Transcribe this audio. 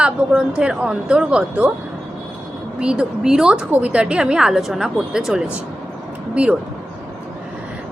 কাব্যগ্রন্থের অন্তর্গত বিরোধ কবিতাটি আমি আলোচনা করতে চলেছি। বিরোধ।